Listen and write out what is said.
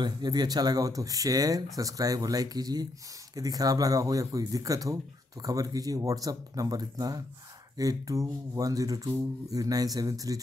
यदि अच्छा लगा हो तो शेयर, सब्सक्राइब और लाइक कीजिए। यदि ख़राब लगा हो या कोई दिक्कत हो तो खबर कीजिए। व्हाट्सअप नंबर इतना 8210289733।